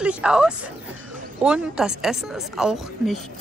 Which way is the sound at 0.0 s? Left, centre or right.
Centre.